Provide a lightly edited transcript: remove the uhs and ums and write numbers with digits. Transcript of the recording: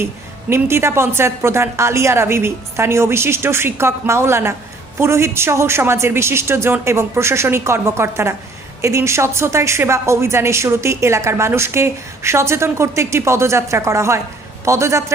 নিমতিতা পঞ্চায়েত প্রধান আলিয়ারা বিবি, স্থানীয় বিশিষ্ট শিক্ষক মাওলানা পুরোহিত সহ সমাজের বিশিষ্টজন এবং প্রশাসনিক কর্মকর্তারা। এদিন স্বচ্ছতায় সেবা অভিযানের শুরুতেই এলাকার মানুষকে সচেতন করতে একটি পদযাত্রা করা হয়। পদযাত্রা।